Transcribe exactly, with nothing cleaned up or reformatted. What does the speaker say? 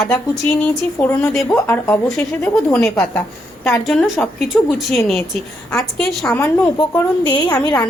আদা কুচিয়ে নিয়েছি, ফোড়নও দেবো, আর অবশেষে দেবো ধনে পাতা। তার জন্য সব কিছু গুছিয়ে নিয়েছি। আজকে সামান্য উপকরণ দিয়েই আমি রান্না।